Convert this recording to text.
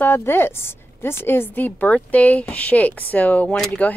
Saw this. This is the birthday shake. So I wanted to go ahead.